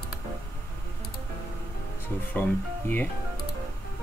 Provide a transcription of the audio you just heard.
So from here.